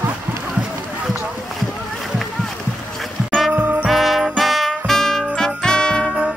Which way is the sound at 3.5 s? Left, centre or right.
Centre.